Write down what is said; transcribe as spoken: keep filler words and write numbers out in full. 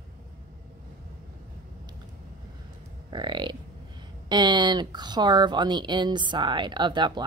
All right, and carve on the inside of that black.